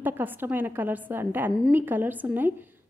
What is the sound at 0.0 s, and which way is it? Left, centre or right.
A woman's voice, centre.